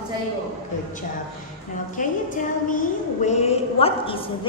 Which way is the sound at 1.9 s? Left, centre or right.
Left.